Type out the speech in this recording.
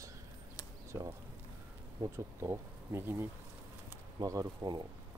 じゃあもうちょっと右に曲がる方の。